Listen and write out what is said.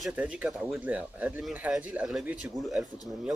جات هذه كتعويض لها. هاد المنحة هذه الأغلبية تيقولوا 1800.